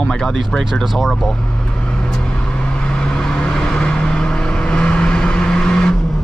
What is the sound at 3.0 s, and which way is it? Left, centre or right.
Vehicle, centre.